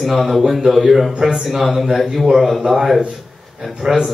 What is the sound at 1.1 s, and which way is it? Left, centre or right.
Speech, right.